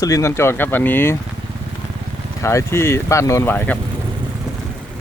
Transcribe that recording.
สุรินทร์สัญจรครับวันนี้ ขายที่บ้านโนนหวายครับ